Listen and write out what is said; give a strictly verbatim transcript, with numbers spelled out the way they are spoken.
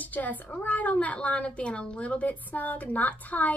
Just right on that line of being a little bit snug, not tight.